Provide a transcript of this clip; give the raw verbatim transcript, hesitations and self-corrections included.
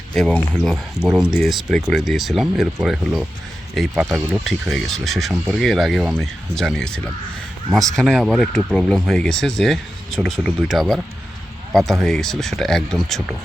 এবং হলো বোরন দিয়ে স্প্রে করে দিয়েছিলাম। এরপরে হলো এই পাতাগুলো ঠিক হয়ে গেছিলো, সে সম্পর্কে এর আগেও আমি জানিয়েছিলাম। মাঝখানে আবার একটু প্রবলেম হয়ে গেছে যে ছোট ছোট দুইটা আবার পাতা হয়ে গেছিলো, সেটা একদম ছোট।